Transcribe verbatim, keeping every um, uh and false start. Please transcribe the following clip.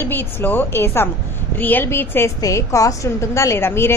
బీడ్స్లో వేసాము. Real beads వేస్తే cost ఉంటుందా లేదా మీరే.